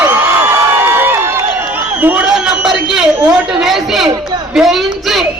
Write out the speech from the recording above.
మూడో నంబర్కి ఓటు వేసి వేయించి.